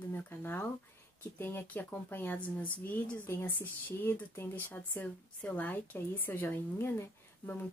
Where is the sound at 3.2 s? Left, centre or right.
Left.